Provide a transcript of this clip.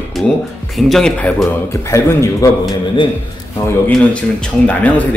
있고 굉장히 밝아요. 이렇게 밝은 이유가 뭐냐면은 여기는 지금 정남향 세대.